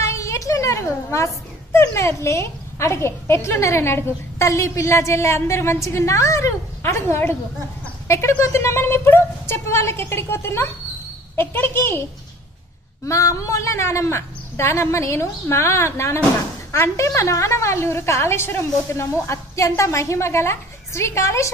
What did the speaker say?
ఎట్లున్నారు? మస్తున్నారులే. అడిగే ఎట్లున్నారని అడుగు. తల్లి పిల్ల చెల్లె అందరూ మంచిగున్నారు. అడుగు అడుగు. ఎక్కడికి పోతున్నాం మనం ఇప్పుడు? చెప్పు వాళ్ళకి ఎక్కడికి పోతున్నాం? ఎక్కడికి? మా అమ్మోళ్ళ నానమ్మ, దానమ్మ, నేను మా నానమ్మ అంటే మా నాన్న వాళ్ళ ఊరు కాళేశ్వరం పోతున్నాము. అత్యంత మహిమ గల శ్రీ కాళేశ్వరం.